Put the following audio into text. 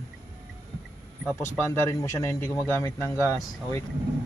Tapos paandarin mo siya na hindi gumagamit ng gas. Oh, wait.